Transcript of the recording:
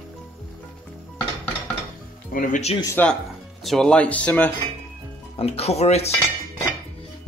I'm going to reduce that to a light simmer and cover it.